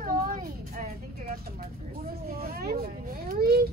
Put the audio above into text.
I think I got the markers. Really?